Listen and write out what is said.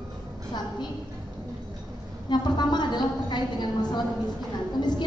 Santi. Yang pertama adalah terkait dengan masalah kemiskinan.